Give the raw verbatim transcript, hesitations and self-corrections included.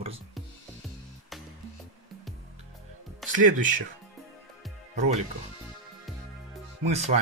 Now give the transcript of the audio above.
В следующих роликах мы с вами.